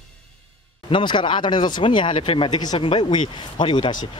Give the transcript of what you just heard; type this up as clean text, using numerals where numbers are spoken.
नमस्कार आदरणीय दर्शक पनि यहाँले फ्रेममा देखिसक्नुभयो उही हरि उदासी।